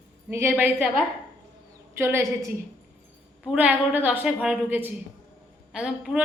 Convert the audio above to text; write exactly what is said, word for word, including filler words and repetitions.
নিজের বাড়িতে আবার চলে এসেছি। পুরো এগারোটা দশে ঘরে ঢুকেছি, একদম পুরো।